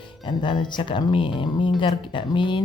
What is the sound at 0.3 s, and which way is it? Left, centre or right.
Speech, centre.